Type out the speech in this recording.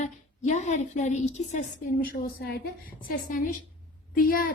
Ya hərfləri iki səs vermiş olsaydı, səsləniş diya.